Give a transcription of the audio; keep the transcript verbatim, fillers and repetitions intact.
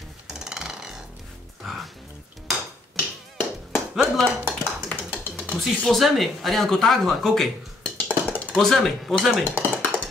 Tak. Vedle. Musíš po zemi, Arianko, takhle, koukej. Po zemi, po zemi.